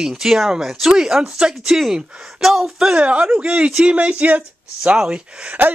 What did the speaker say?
Team Iron Man. Sweet, on second team. No fair, I don't get any teammates yet. Sorry.